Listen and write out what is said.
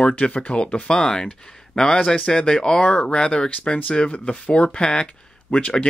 Difficult to find. Now, as I said, they are rather expensive. The 4-pack, which again